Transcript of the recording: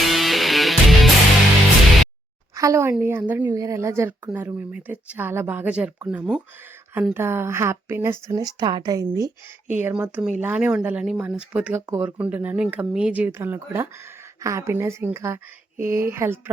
Hello అండి, అందరూ new year ఎలా జరుపుకున్నారు? మేమైతే చాలా బాగా జరుపుకున్నాము. అంత హ్యాపీనెస్తోనే స్టార్ట్ అయింది. ఈ ఇయర్ మొత్తం ఇలానే ఉండాలని మనస్ఫూర్తిగా కోరుకుంటున్నాను. ఇంకా మీ జీవితంలో కూడా హ్యాపీనెస్, ఇంకా ఏ హెల్త్.